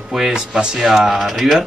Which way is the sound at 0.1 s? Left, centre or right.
Centre.